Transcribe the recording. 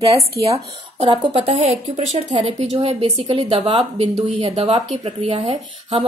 Press किया। और आपको पता है एक्यूप्रेशर थेरेपी जो है बेसिकली दबाव बिंदु ही है, दबाव की प्रक्रिया है। हम